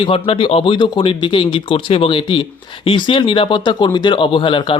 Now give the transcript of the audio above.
এই ঘটনাটি অবৈধ খনির দিকে ইঙ্গিত করছে এবং এটি ইসিএল নিরাপত্তা কর্মীদের অবহেলার কারণ।